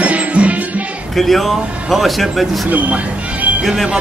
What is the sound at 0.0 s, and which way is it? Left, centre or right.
Music, right.